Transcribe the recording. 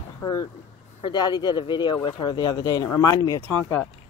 Her daddy did a video with her the other day, and it reminded me of Tonka.